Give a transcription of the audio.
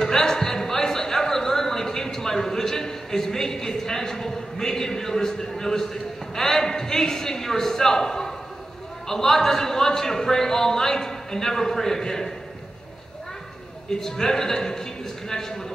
Best advice I ever learned when it came to my religion is making it tangible, make it realistic, and pacing yourself. Allah doesn't want you to pray all night and never pray again. It's better that you keep this connection with